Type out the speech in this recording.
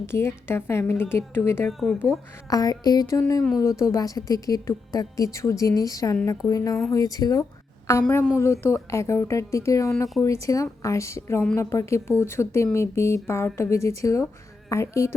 গিয়ে একটা family get together করব। আর এর জন্যই মূলত বাসা থেকে টুকটাক কিছু জিনিস রান্না করে নেওয়া হয়েছিল। আমরা মূলত 11টার দিকে রওনা করেছিলাম আর রমনা পার্কে পৌঁছতে মেবি 12টা বেজেছিল। আর এই তো।